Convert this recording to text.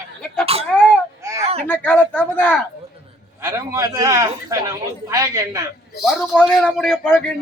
எட்டப்பா, என்ன கால தாமதம்? வரும்போது நம்மளுக்கு பழக்கம் என்ன? வரும்போதே நம்முடைய பழக்கம்.